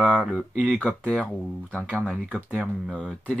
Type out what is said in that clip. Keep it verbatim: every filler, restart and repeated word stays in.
Le hélicoptère où tu incarnes un hélicoptère euh, télé.